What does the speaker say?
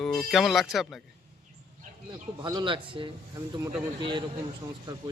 তো কেমন লাগছে আপনাকে? না, খুব ভালো লাগছে। আমি তো মোটামুটি এরকম সংস্থার।